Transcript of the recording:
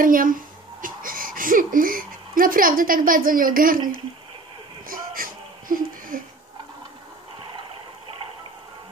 Ogarniam. Naprawdę tak bardzo nie ogarniam.